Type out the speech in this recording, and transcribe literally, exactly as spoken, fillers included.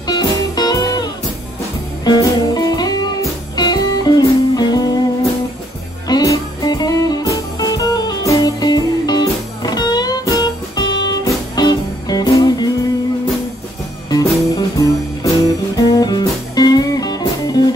(no speech)